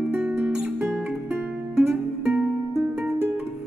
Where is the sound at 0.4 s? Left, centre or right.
Right.